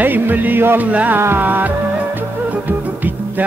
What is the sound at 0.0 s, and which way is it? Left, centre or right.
Music, right.